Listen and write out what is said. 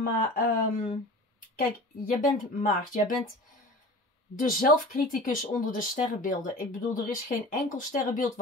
Maar kijk, je bent maagd. Jij bent de zelfcriticus onder de sterrenbeelden. Ik bedoel, er is geen enkel sterrenbeeld.